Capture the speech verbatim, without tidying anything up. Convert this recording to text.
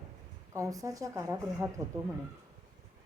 कंसाच्या कारागृहात होतो म्हणे.